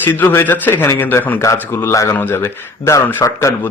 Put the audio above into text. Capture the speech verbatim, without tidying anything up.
ছিদ্র হয়ে যাচ্ছে, এখানে কিন্তু এখন গাছগুলো লাগানো যাবে। দারুণ শর্টকাট।